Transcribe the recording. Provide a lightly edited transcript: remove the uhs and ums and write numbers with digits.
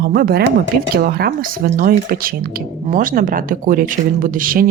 Ми беремо пів кілограма свиної печінки. Можна брати курячу, він буде ще